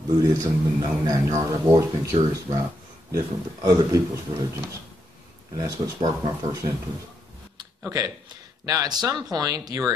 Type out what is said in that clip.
Buddhism and the whole nine yards. I've always been curious about different other people's religions, and that's what sparked my first interest. Okay. Now, at some point, you were